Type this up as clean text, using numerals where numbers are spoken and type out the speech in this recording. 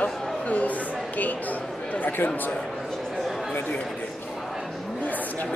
Whose gate? I couldn't say, but I do have a gate.